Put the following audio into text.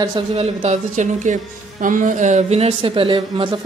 सबसे पहले बताते चलूँ कि हम विनर्स से पहले मतलब।